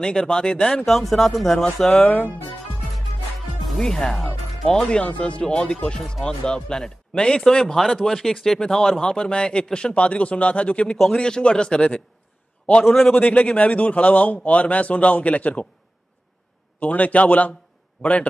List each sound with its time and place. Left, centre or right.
0.0 s speech: centre
0.8 s speech: centre
2.0 s speech: left
3.8 s speech: centre
4.8 s speech: left
5.5 s speech: centre
11.1 s speech: centre
12.9 s a man's voice: left
16.8 s a man's voice: left